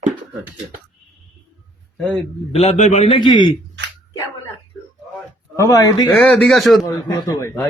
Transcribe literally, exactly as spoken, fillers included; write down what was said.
এই বিলাত ভাই বাড়ি নাকি? বাবা এদিকে। এ এদিকে আসো। ভাই।